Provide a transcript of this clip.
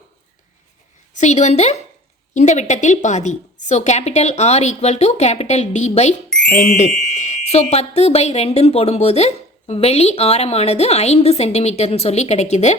So இது வந்து இந்த விட்டத்தில் பாதி. So capital R equal to capital D by 2. So 10 by 2ன்னு போடும்போது வெளி ஆரமானது 5 சென்டிமீட்டர்னு சொல்லி கிடைக்குது.